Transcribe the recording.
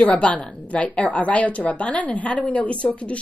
Derabanan, right? Arayot Derabanan. And how do we know Isur Kedusha?